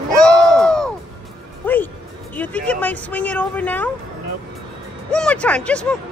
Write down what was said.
Oh! Wait, you think it might swing it over now? Nope. One more time, just one.